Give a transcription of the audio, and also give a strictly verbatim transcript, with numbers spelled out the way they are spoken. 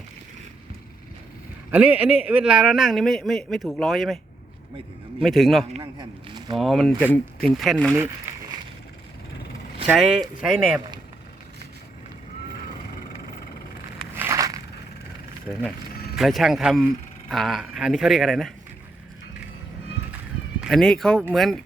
อันนี้อันนี้เวลาเรานั่งนี่ไม่ไม่ไม่ถูกล้อใช่ไหม ไม่ถึงครับ ไม่ถึงเนอะ นั่งแท่น อ๋อ มันจะถึงแท่นตรงนี้ ใช้ใช้แหนบสวยมากแล้วช่างทำอ่า อันนี้เขาเรียกอะไรนะ อันนี้เขาเหมือน